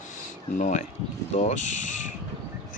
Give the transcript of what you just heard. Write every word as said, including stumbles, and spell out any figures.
নয়, দশ।